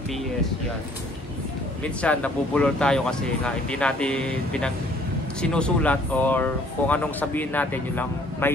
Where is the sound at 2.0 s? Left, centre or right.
Centre.